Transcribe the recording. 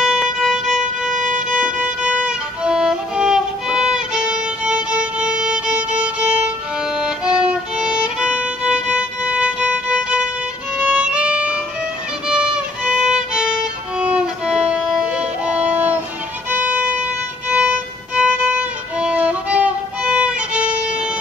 (no speech)